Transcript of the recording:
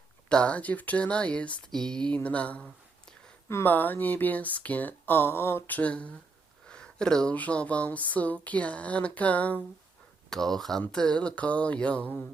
Ta dziewczyna jest inna, ma niebieskie oczy, różową sukienkę, kocham tylko ją.